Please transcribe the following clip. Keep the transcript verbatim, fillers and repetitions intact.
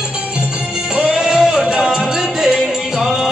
ओ डाल दे निगाह।